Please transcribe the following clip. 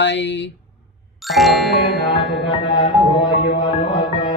Senā sugatānugo yo